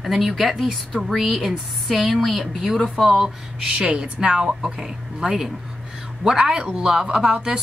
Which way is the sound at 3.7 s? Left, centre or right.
Right.